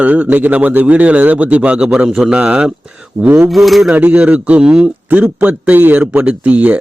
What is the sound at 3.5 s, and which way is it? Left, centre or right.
Speech, centre.